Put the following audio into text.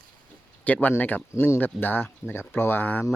7 วันนะครับ1สัปดาห์นะครับเพราะว่า